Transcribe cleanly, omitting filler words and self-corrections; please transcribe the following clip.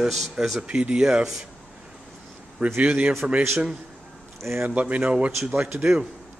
This as a PDF. Review the information and let me know what you'd like to do.